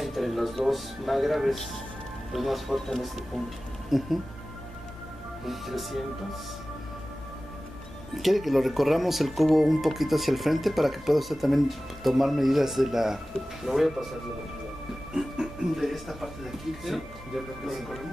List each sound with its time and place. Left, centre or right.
0.0 s music: centre
0.7 s speech: centre
5.5 s speech: centre
8.2 s speech: centre
13.7 s speech: right
15.1 s music: centre
15.7 s speech: centre
17.6 s speech: centre